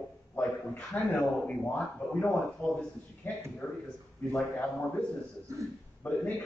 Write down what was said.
Like, we kind of know what we want, but we don't want to tell a business you can't be here because we'd like to have more businesses. But it may